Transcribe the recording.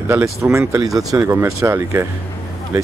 Dalle strumentalizzazioni commerciali che le